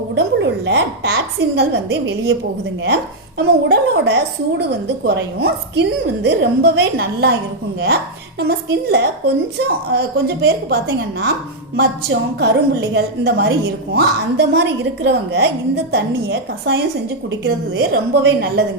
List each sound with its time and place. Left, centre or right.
0.2 s a woman's voice: right
8.4 s a woman's voice: right